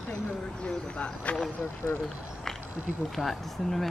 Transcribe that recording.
Time we were here, the back walls are for the people practicing, remember?